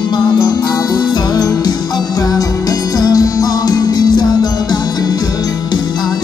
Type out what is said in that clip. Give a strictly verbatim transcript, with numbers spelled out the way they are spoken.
Mother, I will turn around. Let's turn on each other. That's a good idea.